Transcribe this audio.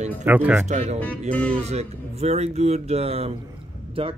To boost title your music. Very good. DAC.